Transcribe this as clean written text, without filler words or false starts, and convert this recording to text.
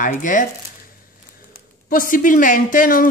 Tiger. Possibilmente non